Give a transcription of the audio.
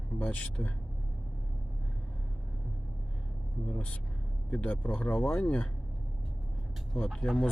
Бачите, зараз піде програвання. От, я.